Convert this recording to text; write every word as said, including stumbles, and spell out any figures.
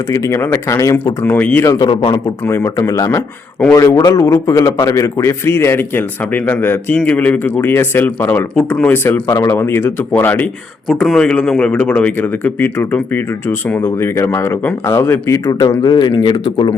எடுத்துக்கிட்டிங்க அப்படின்னா இந்த கணையம் புற்றுநோய், ஈரல் தொடர்பான புற்றுநோய் மட்டும் இல்லாமல் உங்களுடைய உடல் உறுப்புகளில் பரவி இருக்கக்கூடிய ஃப்ரீ ரேடிக்கல்ஸ் அப்படின்ற அந்த தீங்கு விளைவிக்கக்கூடிய செல் பரவல், புற்றுநோய் செல் பரவலை வந்து எதிர்த்து போராடி புற்றுநோய்கள் வந்து உங்களை விடுபட வைக்கிறதுக்கு பீட்ரூட்டும் பீட்ரூட் ஜூஸும் வந்து உதவிகரமாக இருக்கும். அதாவது பீட்ரூட்டை வந்து நீங்கள் எடுத்துக்கொள்ளும்.